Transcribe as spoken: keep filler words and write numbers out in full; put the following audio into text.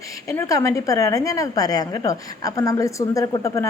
എന്നോട് കമൻറ്റിൽ പറയുകയാണെങ്കിൽ ഞാനത് പറയാം കേട്ടോ. അപ്പം നമ്മൾ സുന്ദരക്കുട്ടപ്പന.